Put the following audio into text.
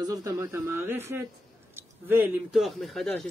לעזוב את המערכת ולמתוח מחדש.